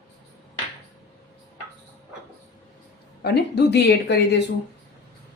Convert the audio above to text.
અને દૂધી એડ કરી દઈશું.